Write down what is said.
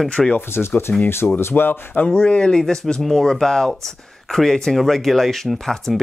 Infantry officers got a new sword as well, and really this was more about creating a regulation pattern.